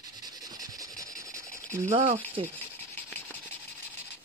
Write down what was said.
Loved it.